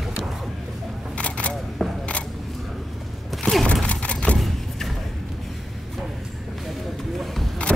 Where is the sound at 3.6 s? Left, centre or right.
Left.